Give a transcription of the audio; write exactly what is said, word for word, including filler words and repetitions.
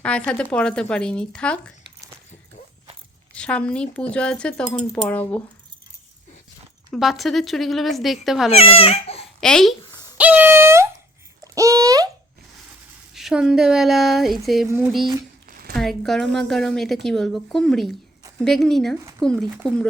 এক হাতে পরাতে পারিনি, থাক, সামনেই পুজো আছে, তখন পরাবো। বাচ্চাদের চুড়িগুলো বেশ দেখতে ভালো লাগে। এই সন্ধেবেলা এই যে মুড়ি আর গরমা গরম, এটা কি বলবো, কুমড়ি, বেগনি না কুমড়ি, কুমড়ো।